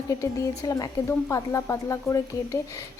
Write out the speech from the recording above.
কেটে দিয়েছিলাম, একদম পাতলা পাতলা করে কেটে।